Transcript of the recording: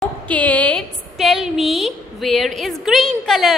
Kids, tell me, where is green color?